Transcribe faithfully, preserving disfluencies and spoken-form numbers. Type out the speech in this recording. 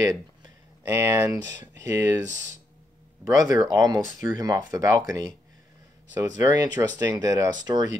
And his brother almost threw him off the balcony. So it's very interesting that a story he